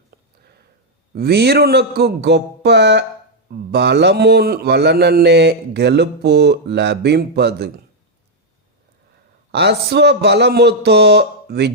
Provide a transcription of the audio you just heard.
వీరునకు గొప్ప బలము వలననే గెలుపు లభింపదు. అశ్వబలముతో.